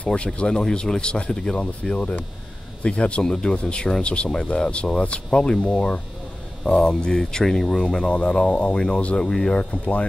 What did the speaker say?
Unfortunate, because I know he was really excited to get on the field, and I think it had something to do with insurance or something like that. So that's probably more the training room and all that. All we know is that we are compliant.